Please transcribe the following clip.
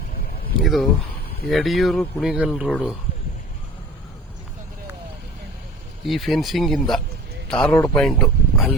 ಇದು ಯಡಿಯೂರು ಕುಣಿಗಲ್ ರೋಡು. ಈ ಫೆನ್ಸಿಂಗ್ ಇಂದ tar road point. ಅಲ್ಲಿ.